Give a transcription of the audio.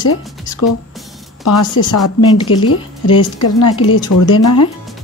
इसको 5 से 7 मिनट के लिए रेस्ट करना के लिए छोड़ देना है।